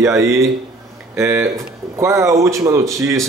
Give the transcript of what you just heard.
E aí, qual é a última notícia?